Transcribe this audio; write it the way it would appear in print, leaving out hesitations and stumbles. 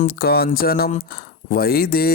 കാഞ്ചനം.